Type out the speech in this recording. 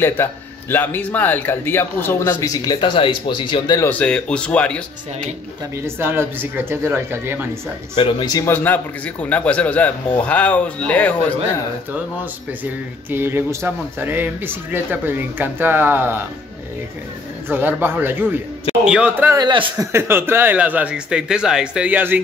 La misma alcaldía puso unas bicicletas a disposición de los usuarios. También estaban las bicicletas de la alcaldía de Manizales. Pero no hicimos nada porque es que con un aguacero, o sea, mojados, lejos, pero bueno, de todos modos, pues el que le gusta montar en bicicleta, pues le encanta rodar bajo la lluvia. Y otra de las asistentes a este día sin